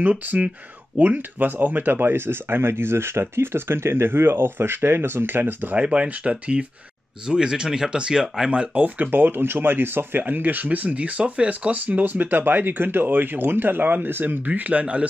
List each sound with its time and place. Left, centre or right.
0.9 s speech: right
5.8 s speech: right
7.2 s speech: centre
8.5 s speech: right
14.4 s speech: right